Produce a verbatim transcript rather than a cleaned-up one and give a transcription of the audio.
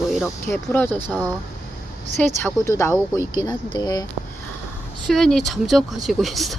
이렇게 부러져서 새 자구도 나오고 있긴 한데 수연이 점점 커지고 있어.